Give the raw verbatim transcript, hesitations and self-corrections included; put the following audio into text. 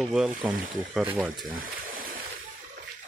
Welcome to Хорватия.